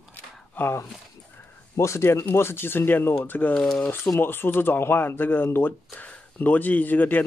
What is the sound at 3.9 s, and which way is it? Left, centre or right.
Speech, left.